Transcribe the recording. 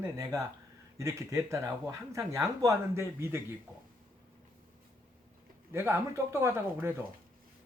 내가 이렇게 됐다라고 항상 양보하는데 미덕이 있고, 내가 아무리 똑똑하다고 그래도.